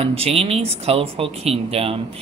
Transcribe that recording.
On Jamie's Colorful Kingdom.